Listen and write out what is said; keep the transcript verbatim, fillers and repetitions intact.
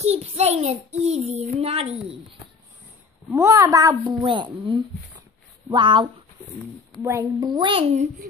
Keep saying it's easy, it's not easy. More about Bryn. Wow, when Bryn.